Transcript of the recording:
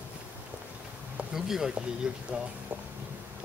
여기가.